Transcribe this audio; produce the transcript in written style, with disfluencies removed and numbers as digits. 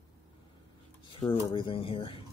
through everything here.